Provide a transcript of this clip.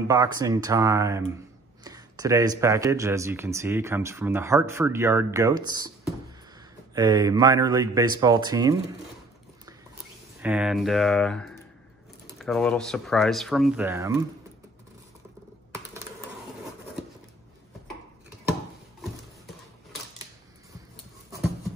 Unboxing time. Today's package, as you can see, comes from the Hartford Yard Goats, a minor league baseball team. And got a little surprise from them.